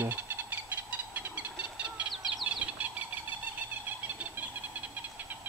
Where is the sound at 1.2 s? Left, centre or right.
Right.